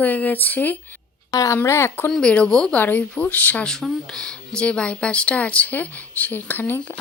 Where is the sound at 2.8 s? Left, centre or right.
Left.